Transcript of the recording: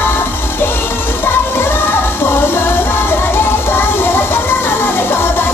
ティータイムはこのままで今夜はこのままで。